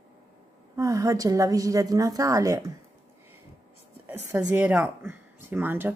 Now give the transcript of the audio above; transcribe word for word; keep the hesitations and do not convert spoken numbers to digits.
Ah, oggi è la vigilia di Natale, stasera si mangia.